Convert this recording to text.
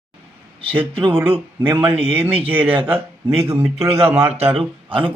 శత్రువులు మిమ్మల్ని ఏమీ చేయలేక మీకు మిత్రులుగా మారతారు.